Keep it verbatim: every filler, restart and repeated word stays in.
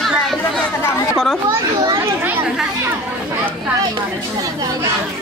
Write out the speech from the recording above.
করো।